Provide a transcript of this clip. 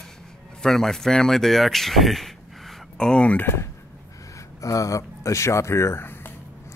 A friend of my family, they actually owned a shop here.